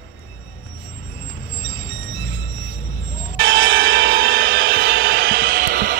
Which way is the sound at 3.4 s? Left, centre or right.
Right.